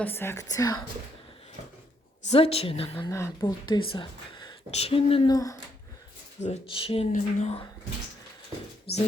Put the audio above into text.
Секція зачинено, на болти зачинено, зачинено.